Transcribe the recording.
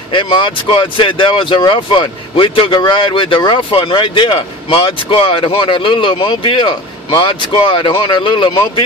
And Mod Squad said that was a rough one. We took a ride with the rough one right there. Mod Squad, Honolulu Mobile. Mod Squad, Honolulu Mobile.